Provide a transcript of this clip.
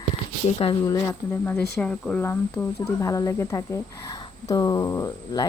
সেই কাজগুলোই আপনাদের মাঝে শেয়ার করলাম। তো যদি ভালো লেগে থাকে তো লাইক।